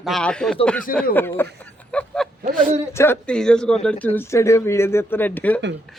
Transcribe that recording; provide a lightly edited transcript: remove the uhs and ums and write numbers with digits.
నా ఆటో తప్పిసి. తీసేసుకుంటాడు, చూస్తాడు, వీడియో తీస్తున్నట్టు.